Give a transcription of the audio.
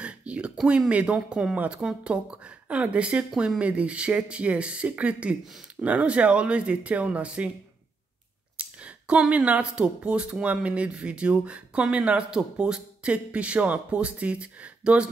Queen May don come out, come talk. Ah, they say Queen May dey shed tears secretly. Una know say I always dey tell una say coming out to post 1 minute video, coming out to post, take picture and post it, does